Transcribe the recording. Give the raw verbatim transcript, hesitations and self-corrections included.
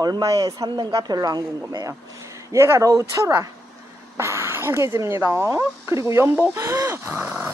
얼마에 샀는가 별로 안 궁금해요. 얘가 러우 철화 빨개집니다. 그리고 연봉.